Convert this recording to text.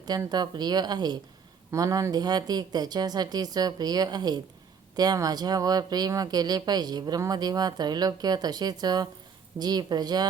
अत्यंत प्रिय आहे, म्हणून देहादिक त्याच्यासाठीच प्रिय आहेत. त्या माझ्यावर प्रेम केले पाहिजे. ब्रह्मदेवा, त्रैलोक्य तसेच जी प्रजा.